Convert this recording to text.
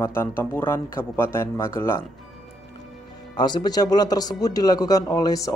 Kecamatan Tempuran, Kabupaten Magelang. Aksi pencabulan tersebut dilakukan oleh